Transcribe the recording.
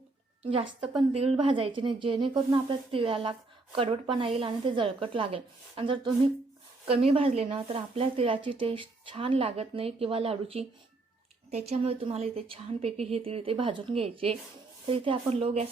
जास्त पण तीळ भाजायचे नाही, जेणेकरून आपल्या तिळाला कडवटपणा येईल आणि ते जळकट लागेल. आणि जर तुम्ही कमी भाजले ना तर आपल्या तिळाची टेस्ट छान लागत नाही किंवा लाडूची. त्याच्यामुळे तुम्हाला इथे छानपैकी हे तीळ इथे भाजून घ्यायचे. तर इथे आपण लो गॅस.